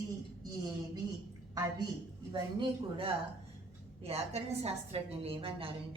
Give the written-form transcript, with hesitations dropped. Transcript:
ఏవి, అవి ఇవన్నీ కూడా వ్యాకరణ శాస్త్రజ్ఞులు ఏమన్నారంటే